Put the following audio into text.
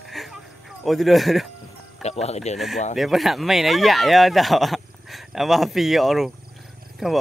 Oh, tu dah. Tak buat kerja nak buang. Dia pun nak main ayak ya tau. Tambah api kat tu. Kan buat.